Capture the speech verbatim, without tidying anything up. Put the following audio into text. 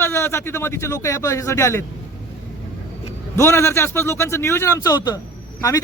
जाती जमातीचे लोक या ह्यासाठी आलेत. दोन हजारच्या आसपास लोकांचं नियोजन आमचं होतं. आम्ही.